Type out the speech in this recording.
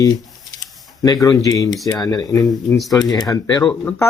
Negron James, yan, in-install niya yan. Pero